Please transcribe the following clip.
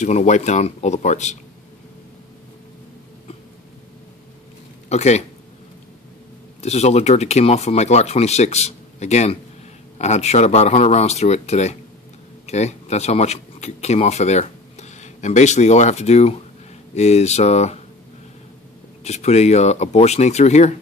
Going to wipe down all the parts. Okay, this is all the dirt that came off of my Glock 26. Again, I had shot about 100 rounds through it today. Okay, that's how much came off of there. And basically all I have to do is just put a bore snake through here.